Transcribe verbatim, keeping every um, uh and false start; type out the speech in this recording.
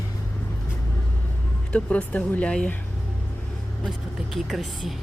Хто просто гуляє. Ось по такій красі.